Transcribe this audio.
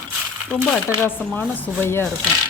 ரொம்ப அட்டகாசமான சுவையாக இருக்கும்.